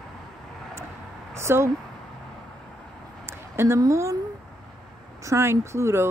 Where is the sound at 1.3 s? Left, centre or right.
Right.